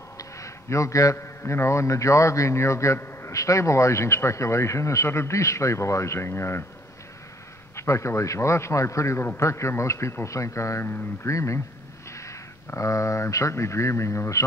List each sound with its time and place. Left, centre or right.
0.2 s a man's voice: left
7.7 s speech: left